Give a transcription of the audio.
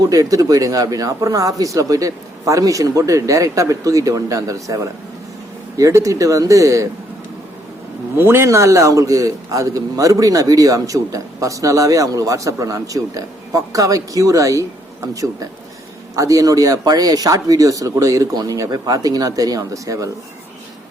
கூட்டு எடுத்துகிட்டு போயிடுங்க அப்படின்னு. அப்புறம் நான் ஆஃபீஸில் போயிட்டு பர்மிஷன் போட்டு டைரெக்டாக போய் தூக்கிட்டு வந்துட்டேன். அந்த சேவலை எடுத்துக்கிட்டு வந்து 3 நாளில் அவங்களுக்கு அதுக்கு மறுபடியும் நான் வீடியோ அமுச்சு விட்டேன். பர்சனலாகவே அவங்களுக்கு வாட்ஸ்அப்பில் நான் அமுச்சு விட்டேன். பக்காவாக க்யூர் ஆகி அமுச்சு விட்டேன். அது என்னுடைய பழைய ஷார்ட் வீடியோஸில் கூட இருக்கும், நீங்கள் போய் பார்த்தீங்கன்னா தெரியும் அந்த சேவல்.